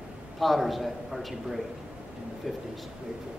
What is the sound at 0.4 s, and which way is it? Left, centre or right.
A man's voice, centre.